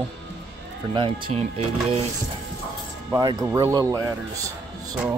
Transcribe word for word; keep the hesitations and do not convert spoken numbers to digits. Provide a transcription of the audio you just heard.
For nineteen eighty-eight by Gorilla Ladders. So.